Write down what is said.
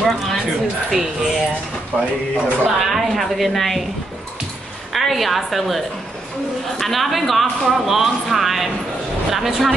We're on to see, yeah. Bye. Bye. Have a good night. All right, y'all. So look, I know I've been gone for a long time, but I've been trying to